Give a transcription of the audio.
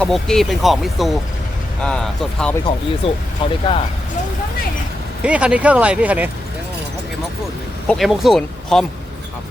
โบกี้เป็นของมิตซู ส่วนเพลาเป็นของอีซูเขาเดก้า ลงตรงไหนเนี่ย พี่คันนี้เครื่องอะไรพี่คันนี้ 6M60 6M60 คอม